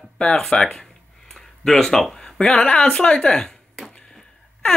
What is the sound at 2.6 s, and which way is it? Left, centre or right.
Speech, centre.